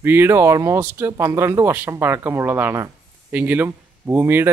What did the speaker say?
വീട് ഓൾമോസ്റ്റ് 12 വർഷം പഴക്കമുള്ളതാണ്. എങ്കിലും ഭൂമിയുടെ